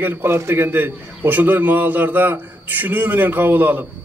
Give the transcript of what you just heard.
Келип калат дегендей, ошондой маалдарда түшүнүү менен кабыл алып.